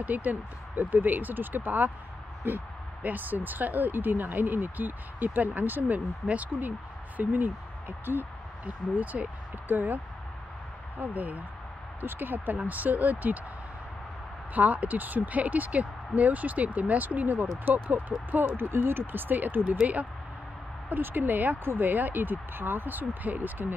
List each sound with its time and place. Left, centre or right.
0.0 s speech: right
3.0 s speech: right
8.0 s speech: right
8.6 s speech: right
11.0 s speech: right
14.5 s speech: right
18.9 s speech: right
20.9 s speech: right